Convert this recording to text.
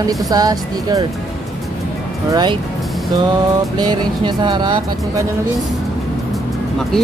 Dito sa sticker. Alright. So, play range niya sa harap at yung kanyang lens.